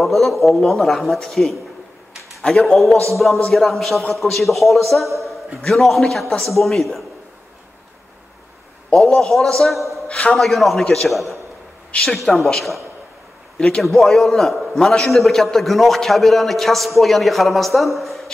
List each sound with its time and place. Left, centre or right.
0.0 s a man's voice: centre
8.9 s a man's voice: centre
10.0 s a man's voice: left
10.3 s a man's voice: centre